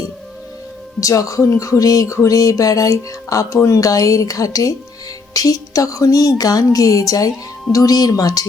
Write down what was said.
যখন ঘুরে ঘুরে বেড়াই আপন গায়ের ঘাটে, ঠিক তখনই গান গেয়ে যায় দূরের মাঠে।